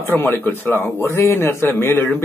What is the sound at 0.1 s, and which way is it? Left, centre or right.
Speech, left.